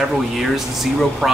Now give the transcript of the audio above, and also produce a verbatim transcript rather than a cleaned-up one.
Several years, zero problems.